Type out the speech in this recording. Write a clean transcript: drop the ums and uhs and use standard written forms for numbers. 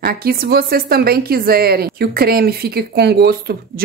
Aqui, se vocês também quiserem que o creme fique com gosto de